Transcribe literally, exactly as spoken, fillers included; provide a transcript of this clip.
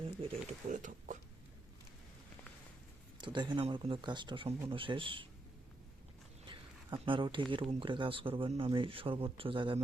এটা এটা পরে থাক। তো দেখেন আমার কিন্তু কাজটা সম্পূর্ণ শেষ। আপনারাও ঠিক এরকম করে কাজ করবেন। আমি সর্বোচ্চ জায়গায়।